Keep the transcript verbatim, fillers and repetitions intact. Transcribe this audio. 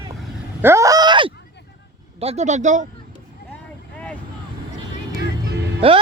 এই ডাক দাও, ডাক দাও।